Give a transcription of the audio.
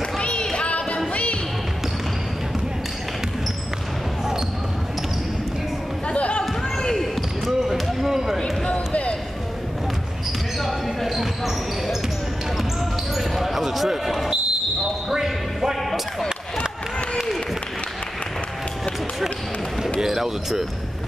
Lead, Alvin, lead. Let's go, green. Keep moving, keep moving. Keep moving. That was a trip. Green, white. That's a trip. Yeah, that was a trip.